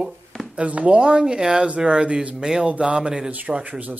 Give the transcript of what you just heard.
as long as there are these male-dominated structures of